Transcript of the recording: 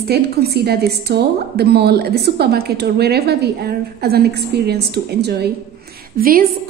Instead, consider the store, the mall, the supermarket, or wherever they are as an experience to enjoy. This